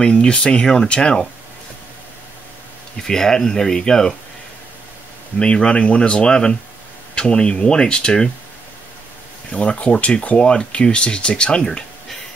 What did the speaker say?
Mean, you've seen here on the channel. If you hadn't, there you go. Me running Windows 11 21H2 on a Core 2 Quad Q6600.